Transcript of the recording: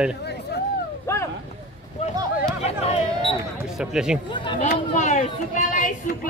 Placing. Number शुक्लालाई Shukla.